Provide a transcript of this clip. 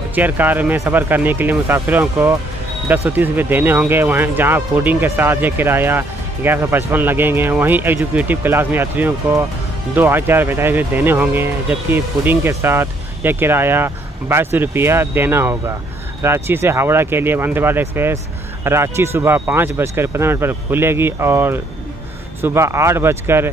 Chair car में सफ़र करने के लिए मुसाफिरों को 1030 रुपये देने होंगे। वहीं जहां फूडिंग के साथ यह किराया 1155 लगेंगे। वहीं एग्जीक्यूटिव क्लास में यात्रियों को 2045 रुपये देने होंगे, जबकि फूडिंग के साथ यह किराया 2200 रुपया देना होगा। रांची से हावड़ा के लिए वंदे भारत एक्सप्रेस रांची सुबह 5:15 पर खुलेगी और सुबह 8 बजकर।